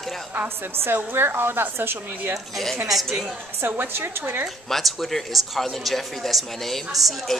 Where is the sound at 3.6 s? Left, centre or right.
Right.